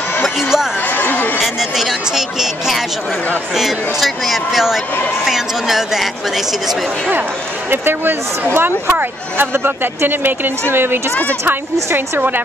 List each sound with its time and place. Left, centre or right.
0.4 s a sound: centre
0.9 s chatter: left
1.4 s speech: centre
7.7 s a woman's voice: right